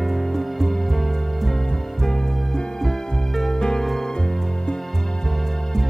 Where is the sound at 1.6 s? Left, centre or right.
Centre.